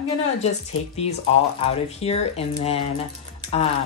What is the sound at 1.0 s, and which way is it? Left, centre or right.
Speech, centre.